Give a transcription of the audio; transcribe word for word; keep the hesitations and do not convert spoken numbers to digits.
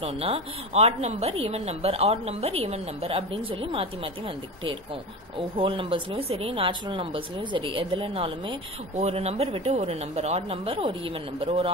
Odd number, even number, odd number, even number அப்படின்னு சொல்லி மாற்றி மாற்றி வந்துக்கிட்டே இருக்கும். ஹோல் நம்பர்ஸ்லையும் சரி, நேச்சுரல் நம்பர்ஸ்லையும் சரி, எதுலனாலுமே ஒரு நம்பர் விட்டு ஒரு number, add number ஒரு ஈவன் நம்பர், ஒரு.